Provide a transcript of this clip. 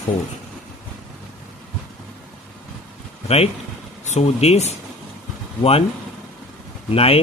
4, right? So this 1 9.